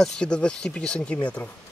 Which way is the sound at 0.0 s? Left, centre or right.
Centre.